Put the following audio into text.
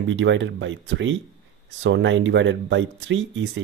Be divided by 3. So 9 divided by 3 is